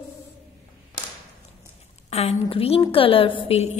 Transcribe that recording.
And green color fill